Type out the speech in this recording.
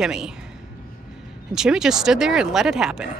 Jimmy. And Jimmy just stood there and let it happen.